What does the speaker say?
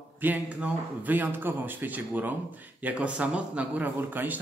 Piękną, wyjątkową w świecie górą, jako samotna góra wulkaniczna.